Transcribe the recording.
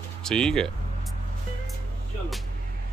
ठीक है। चलो।